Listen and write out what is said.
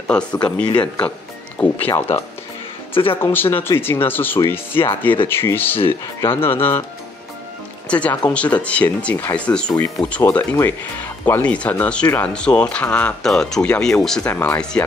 24个 million 个股票的。这家公司呢，最近呢是属于下跌的趋势，然而呢，这家公司的前景还是属于不错的，因为管理层呢，虽然说它的主要业务是在马来西亚。